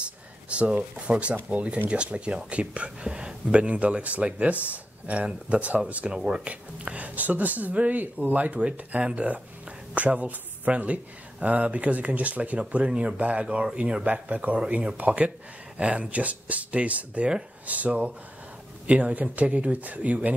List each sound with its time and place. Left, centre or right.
0.0 s speech: right
6.1 s speech: centre
6.5 s speech: right